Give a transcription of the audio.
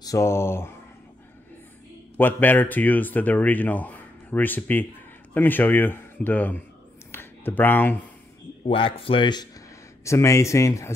So what better to use than the original recipe. Let me show you the brown wagflesh. It's amazing.